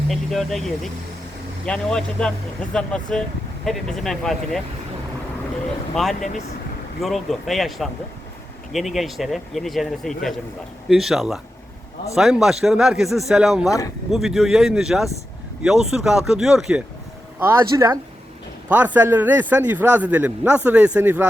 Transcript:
54'e girdik. Yani o açıdan hızlanması hepimizin menfaatine. Mahallemiz yoruldu ve yaşlandı. Yeni gençlere, yeni jenerasyona ihtiyacımız var. İnşallah. Sayın Başkanım, herkesin selam var. Bu videoyu yayınlayacağız. Yavuz Türk halkı diyor ki acilen parselleri reysen ifraz edelim. Nasıl reysen ifraz